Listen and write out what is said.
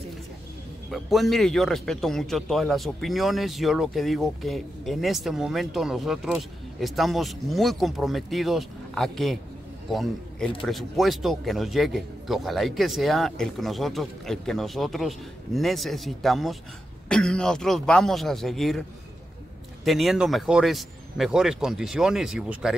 Pues mire, yo respeto mucho todas las opiniones. Yo lo que digo que en este momento nosotros estamos muy comprometidos a que con el presupuesto que nos llegue, que ojalá y que sea el que nosotros necesitamos, nosotros vamos a seguir teniendo mejores condiciones y buscaremos.